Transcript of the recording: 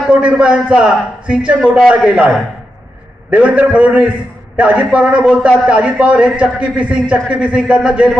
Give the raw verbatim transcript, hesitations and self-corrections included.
कोटी रुपयांचा सिंचन घोटाळा केला आहे. देवेंद्र फडणवीस हे अजित पवारांना बोलतात की अजित पवार हे चक्की पिसिंग, चक्की पिसिंग, त्यांना जेल.